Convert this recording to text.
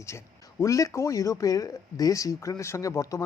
উল্লেখ্য, ইউরোপের দেশ ইউক্রেনের সঙ্গে বর্তমান।